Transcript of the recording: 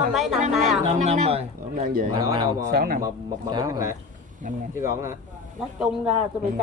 Mấy năm nay à? 5 năm rồi. Ông đang về. Mà đó đâu mà 6 năm. Mà 5 năm. Sài Gòn hả? Nói chung ra tôi bị.